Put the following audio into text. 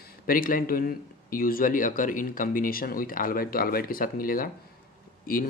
Pericline twin usually occur in combination with albite, तो albite के साथ मिलेगा। इन।